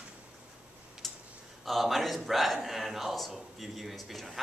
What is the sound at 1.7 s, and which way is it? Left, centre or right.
A man's voice, centre.